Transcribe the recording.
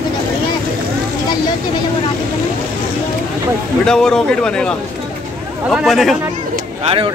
बेटा वो रॉकेट बनेगा, अब बनेगा। अरे।